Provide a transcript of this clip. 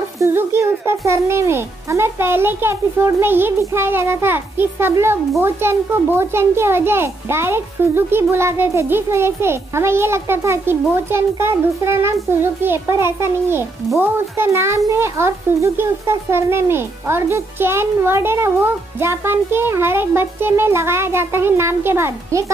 Suzuki उसका surname है। हमें पहले के एपिसोड में ये दिखाया जाता था कि सब लोग बोचन को बोचन के बजाय डायरेक्ट सुजुकी बुलाते थे, जिस वजह से हमें ये लगता था कि बोचन का दूसरा नाम सुजुकी है, पर ऐसा नहीं है। बो उसका नाम है और सुजुकी उसका सरनेम है। और जो चैन वर्ड है ना, वो जापान के हर एक बच्चे में लगाया जाता है नाम के बाद। ये।